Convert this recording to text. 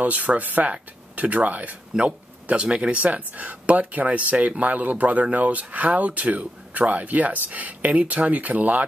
Knows for a fact to drive. Nope, doesn't make any sense. But can I say my little brother knows how to drive? Yes. Anytime you can logically